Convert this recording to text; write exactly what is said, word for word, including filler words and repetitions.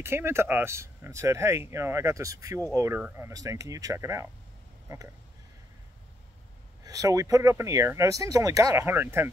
He came into us and said, hey, you know, I got this fuel odor on this thing. Can you check it out? Okay. So we put it up in the air. Now, this thing's only got a hundred ten.